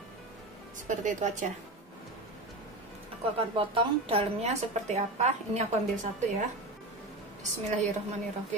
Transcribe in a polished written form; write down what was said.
Seperti itu aja. Aku akan potong dalamnya seperti apa. Ini aku ambil satu ya. Bismillahirrahmanirrahim.